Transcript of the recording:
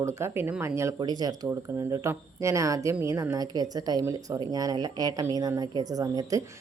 കൊടുക്കുക. പിന്നെ മഞ്ഞൾപ്പൊടി ചേർത്ത് കൊടുക്കുന്നുണ്ട് കേട്ടോ. ഞാൻ ആദ്യം മീൻ നന്നാക്കി വെച്ച ടൈമിൽ, സോറി ഞാനല്ല, ഏട്ടൻ മീൻ നന്നാക്കി വെച്ച സമയത്ത്.